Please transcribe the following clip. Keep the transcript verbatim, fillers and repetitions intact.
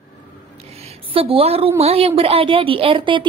Sebuah rumah yang berada di R T.